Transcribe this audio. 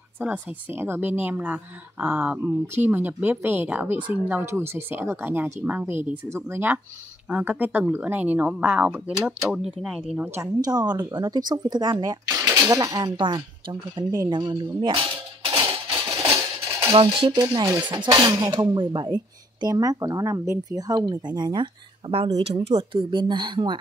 Rất là sạch sẽ rồi. Bên em là khi mà nhập bếp về đã vệ sinh lau chùi sạch sẽ rồi, cả nhà chỉ mang về để sử dụng thôi nhá. Các cái tầng lửa này thì nó bao bởi cái lớp tôn như thế này thì nó chắn cho lửa nó tiếp xúc với thức ăn đấy ạ. Rất là an toàn trong cái vấn đề nướng đấy ạ. Vâng, chiếc bếp này là sản xuất năm 2017. Tem mác của nó nằm bên phía hông này cả nhà nhá. Bao lưới chống chuột từ bên ngoài.